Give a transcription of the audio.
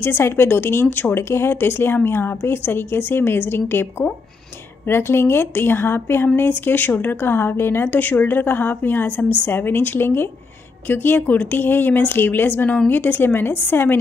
नीचे साइड पे 2-3 इंच छोड़ के है, तो इसलिए हम यहाँ पे इस तरीके से मेजरिंग टेप को रख लेंगे। तो यहाँ पे हमने इसके शोल्डर का हाफ लेना है, तो शोल्डर का हाफ यहाँ से हम 7 इंच लेंगे, क्योंकि ये कुर्ती है, ये मैं स्लीवलेस बनाऊंगी तो इसलिए मैंने 7